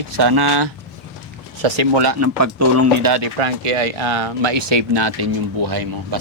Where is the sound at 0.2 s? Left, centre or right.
Right.